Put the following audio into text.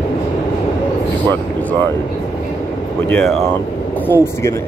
He's about to be desired. But yeah, I'm close to getting